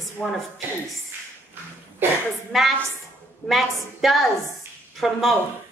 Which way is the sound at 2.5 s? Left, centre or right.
Centre.